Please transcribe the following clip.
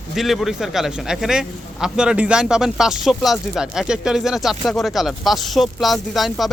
দিল্লি বুটিক্সের কালেকশন। এখানে আপনারা ডিজাইন পাবেন 500 প্লাস ডিজাইন, এক একটা ডিজাইনে চারটা করে colour, 500 plus design পাবেন।